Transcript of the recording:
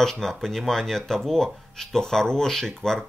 Важно понимание того, что хороший квартет.